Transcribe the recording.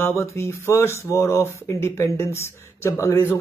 बगावत हुई, first war of independence, जब अंग्रेजों।